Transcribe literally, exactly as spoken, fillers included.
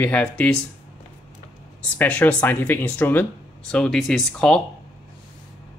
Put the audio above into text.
We have this special scientific instrument. So this is called.